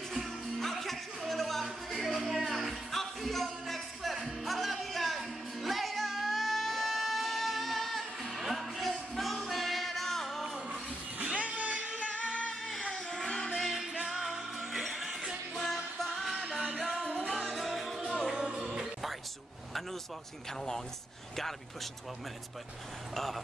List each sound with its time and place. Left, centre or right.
0.1 s music: centre
11.2 s music: right
12.4 s music: centre
13.6 s music: centre
14.0 s music: centre
15.5 s music: centre
18.3 s music: centre
23.1 s speech: centre